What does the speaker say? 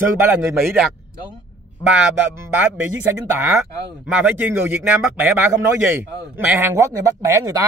Sư bà là người Mỹ đặt. Đúng. Bà bị giết sai chính tả. Mà phải chi người Việt Nam bắt bẻ bà không nói gì. Mẹ Hàn Quốc này bắt bẻ người ta.